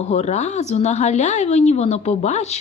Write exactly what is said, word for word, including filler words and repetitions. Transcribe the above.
Разу на галявині воно побачило.